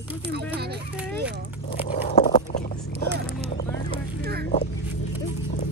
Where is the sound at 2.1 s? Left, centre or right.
Left.